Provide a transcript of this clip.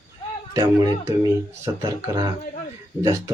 त्यामुळे तुम्ही सतर्क राहा. जास्त.